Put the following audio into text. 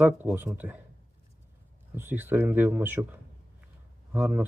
Так лоснути. З усіх сторін дивимося, щоб гарно.